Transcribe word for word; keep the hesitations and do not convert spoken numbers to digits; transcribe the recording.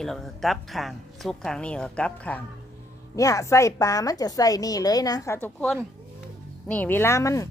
เราก็กลับข้างสุกข้างนี้ก็กลับข้าง เนี่ยไส้ปลามันจะใส่นี่เลยนะคะทุกคน นี่เวลามัน